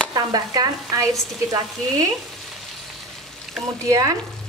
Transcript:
Tambahkan air sedikit lagi. Kemudian